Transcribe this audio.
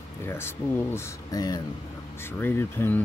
It has spools and serrated pin.